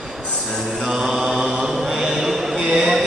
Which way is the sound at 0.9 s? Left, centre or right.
Centre.